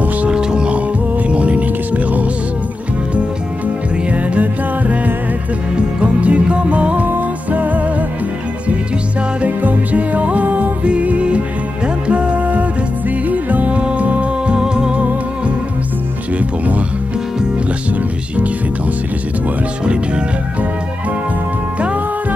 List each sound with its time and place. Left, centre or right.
0.3 s music: centre
4.3 s music: right
9.4 s music: right